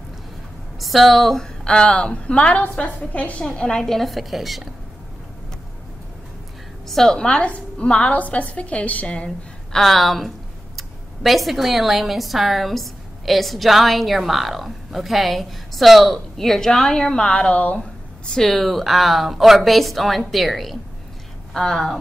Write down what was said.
So, model specification and identification. So model specification, basically in layman's terms, it's drawing your model, okay? So you're drawing your model to, or based on theory.